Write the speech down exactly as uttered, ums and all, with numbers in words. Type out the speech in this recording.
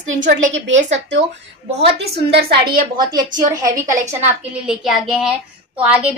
Screenshot लेके भेज सकते हो। बहुत ही सुंदर साड़ी है, बहुत ही अच्छी और हैवी कलेक्शन आपके लिए लेके आ गए हैं। तो आगे।